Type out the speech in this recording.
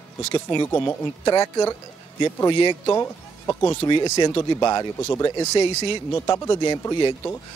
Nos ke fungi komo un trekker di e proyekto pa konstruí e sentro di bario, pasobra esei si no tabata den e proyekto.